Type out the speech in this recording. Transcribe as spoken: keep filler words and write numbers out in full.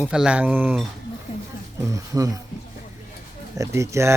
ฝรั่ง อืม สวัสดีจ้า.